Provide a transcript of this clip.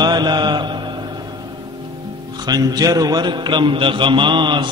له خنجر ورکړم د غماز.